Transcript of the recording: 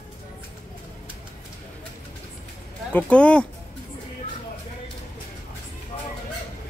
Kuku.